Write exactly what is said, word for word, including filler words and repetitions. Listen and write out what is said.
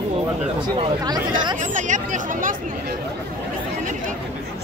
تعالى كده بس. يلا يا ابني خلصنا. لسه هنرجع.